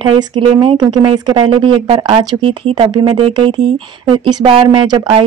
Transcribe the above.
है इस किले में, क्योंकि मैं इसके पहले भी एक बार आ चुकी थी, तब भी मैं देख गई थी। इस बार मैं जब आई।